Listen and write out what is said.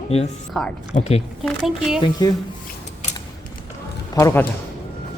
Yes. Card. Okay. Okay, thank you. Thank you. 바로 가자.